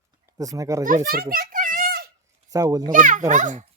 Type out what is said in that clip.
तसं नाही करायचं, येड्यासारखं चावल नको धरायचं नाही.